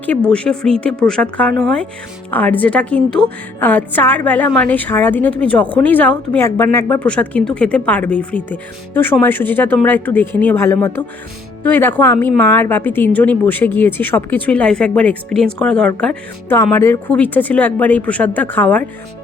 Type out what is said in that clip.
বসে ফ্রিতে প্রসাদ খাওয়ানো হয়। আর যেটা কিন্তু 4 বেলা, মানে সারাদিনে তুমি যখনই যাও তুমি একবার না একবার প্রসাদ কিন্তু খেতে পারবেই ফ্রিতে। তো সময়সূচিটা তোমরা একটু দেখে নিও ভালো মতো। তো এই দেখো আমি মা আর বাপি তিনজনই বসে গিয়েছি। সব কিছুই লাইফে একবার এক্সপিরিয়েন্স করা দরকার। তো আমাদের খুব ইচ্ছা ছিল একবার এই প্রসাদটা খাওয়ার।